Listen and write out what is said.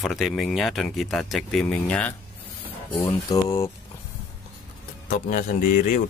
Over timingnya dan kita cek timingnya. Untuk topnya sendiri.